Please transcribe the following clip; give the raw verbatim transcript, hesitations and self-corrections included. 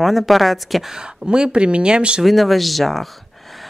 Аппаратске мы применяем швы на вожжах.